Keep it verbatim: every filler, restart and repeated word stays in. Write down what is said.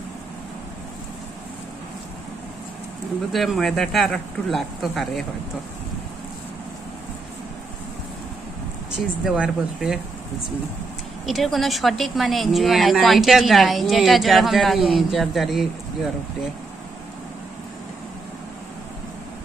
বোধহয় ময়দাটা আর একটু লাগতে পারে হয়তো, চিজ দেওয়ার বসবে। এটার কোনো সঠিক মানে নাই, কোয়ান্টিটি নাই, যেটা যেরকম লাগে। যার যারই ইয়ের উপরে।